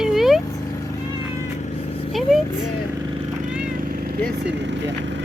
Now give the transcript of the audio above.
Evet. Evet. Gel seveyim gel.